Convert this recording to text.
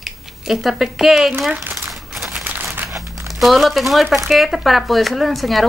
Esta pequeña. Todo lo tengo en el paquete para podérselo enseñar a